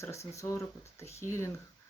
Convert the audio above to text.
Екстрасенсорику, тета-хілінг.